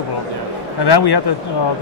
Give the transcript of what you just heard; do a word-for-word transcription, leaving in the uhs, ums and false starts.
And then we had the, uh,